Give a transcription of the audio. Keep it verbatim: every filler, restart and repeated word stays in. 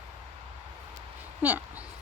เนี่ย